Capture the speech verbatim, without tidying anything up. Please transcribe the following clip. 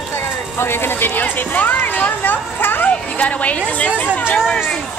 Oh, you're gonna videotape it? Lauren, you want a milk cow? You gotta wait and listen to their words.